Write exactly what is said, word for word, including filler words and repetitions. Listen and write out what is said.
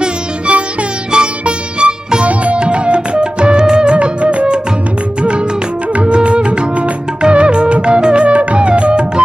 (no speech)